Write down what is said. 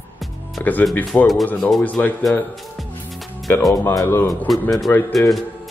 Like I said before, it wasn't always like that. Got all my little equipment right there.